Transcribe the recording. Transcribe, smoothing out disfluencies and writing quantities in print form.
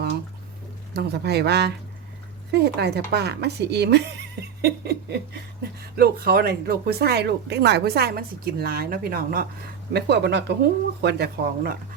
น้องสะใภ้ว่า คือเฮ็ดหน่อยเถอะป้ามันสิอิ่ม ลูกเขาน่ะลูกผู้ชายลูกเด็กน้อยผู้ชายมันสิกินหลายเนาะพี่น้องเนาะแม่ครัวบ้านนอกก็ฮู้ควรจะของเนาะ